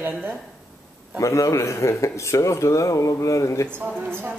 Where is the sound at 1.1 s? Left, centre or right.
Left.